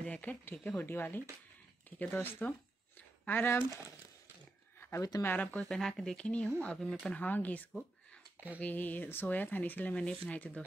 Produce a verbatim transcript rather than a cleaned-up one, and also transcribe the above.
Jacket, ठीक है, hoodie वाली, ठीक है दोस्तों। आरब, अभी तो मैं आरब को पहना के देखी नहीं हूँ, अभी मैं पहनाऊंगी इसको क्योंकि सोया था नहीं इसलिए मैं नहीं पहनाई थी दोस्तों।